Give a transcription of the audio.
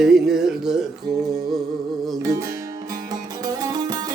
Nerede kaldı?